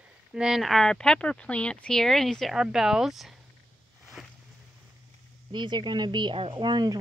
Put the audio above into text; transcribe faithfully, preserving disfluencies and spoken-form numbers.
And then our pepper plants here, these are our bells. These are gonna be our orange